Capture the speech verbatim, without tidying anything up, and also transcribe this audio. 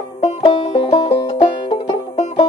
(no speech)